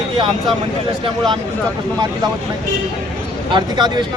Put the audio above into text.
की आमचा मंत्री नसल्यामुळे आम्ही तुमचा प्रश्न मार्गी लावत नाही. आर्थिक अधिवेशन.